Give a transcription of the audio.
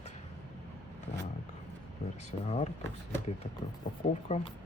Так, версія Art, ось йде така упаковка.